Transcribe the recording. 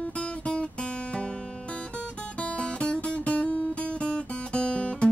(no speech)